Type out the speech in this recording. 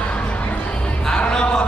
I don't know about